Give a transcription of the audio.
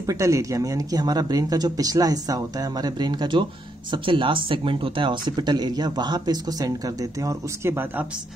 Occipital area में, यानी कि हमारा ब्रेन का जो पिछला हिस्सा होता है, हमारे ब्रेन का जो सबसे लास्ट सेगमेंट होता है ऑसिपिटल एरिया, वहां पे इसको सेंड कर देते हैं। और उसके बाद आप